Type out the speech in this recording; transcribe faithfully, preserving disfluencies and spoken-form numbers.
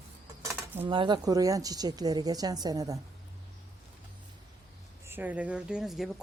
Bunlar da kuruyan çiçekleri geçen seneden. Şöyle gördüğünüz gibi.